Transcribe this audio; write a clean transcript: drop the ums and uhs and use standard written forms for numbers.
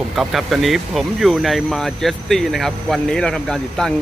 ผมก๊อฟครับตอนนี้ผมอยู่ใน Majesty นะครับวันนี้เราทำการติดตั้ง